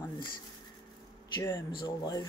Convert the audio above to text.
Germs all over.